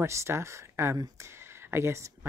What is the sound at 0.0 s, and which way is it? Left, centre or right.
A woman's voice, right.